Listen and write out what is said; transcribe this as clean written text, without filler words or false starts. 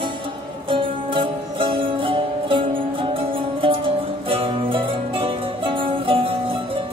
(no speech)